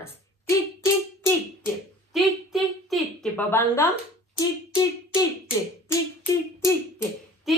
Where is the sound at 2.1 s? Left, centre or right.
Centre.